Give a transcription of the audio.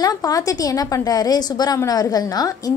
எல்லாம் பார்த்துட்டு என்ன பண்ணுறாரு சுப்பராமன் அவர்கள்னா,